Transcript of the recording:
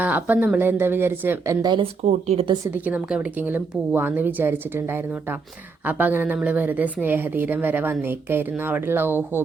അപ്പം നമ്മൾ എന്താ വിചാരിച്ച്, എന്തായാലും സ്കൂട്ടി എടുത്ത സ്ഥിതിക്ക് നമുക്ക് എവിടേക്കെങ്കിലും പോവാമെന്ന് വിചാരിച്ചിട്ടുണ്ടായിരുന്നു കേട്ടോ. അപ്പം അങ്ങനെ നമ്മൾ വെറുതെ സ്നേഹതീരം വരെ വന്നേക്കായിരുന്നു. അവിടെയുള്ള ഓഹോ.